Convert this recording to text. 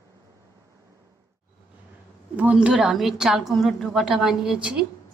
বন্ধুরা, আমি চাল কুমড়োর ডোকাটা বানিয়েছি।